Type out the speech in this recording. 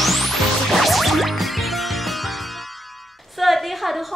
สวัสดีค่ะทุกค